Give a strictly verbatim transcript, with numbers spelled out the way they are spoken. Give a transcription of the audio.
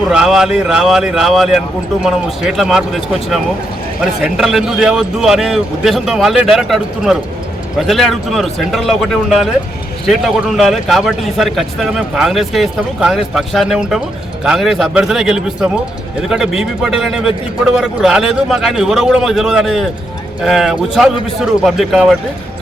రావాలి రావాలి రావాలి అనుకుంటూ మనం స్టేట్ల మార్పు తెచ్చుకొచ్చినాము. మరి సెంట్రల్ ఎందుకు తేవద్దు అనే ఉద్దేశంతో వాళ్ళే డైరెక్ట్ అడుగుతున్నారు, ప్రజలే అడుగుతున్నారు. సెంట్రల్లో ఒకటే ఉండాలి, స్టేట్లో ఒకటి ఉండాలి. కాబట్టి ఈసారి ఖచ్చితంగా మేము కాంగ్రెస్కే ఇస్తాము, కాంగ్రెస్ పక్షాన్నే ఉంటాము, కాంగ్రెస్ అభ్యర్థినే గెలిపిస్తాము. ఎందుకంటే బీబీ పాటిల్ అనే వ్యక్తి ఇప్పటి వరకు రాలేదు, మాకు ఆయన ఎవరో కూడా మాకు తెలియదు అనే ఆ, ఉత్సాహం చూపిస్తారు పబ్లిక్. కాబట్టి.